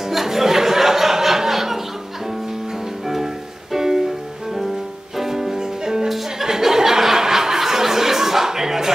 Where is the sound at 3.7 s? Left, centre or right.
Centre.